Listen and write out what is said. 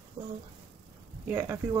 Well, yeah, everyone.